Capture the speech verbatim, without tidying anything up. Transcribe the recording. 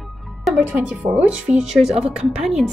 Number twenty-four. Which features of a companion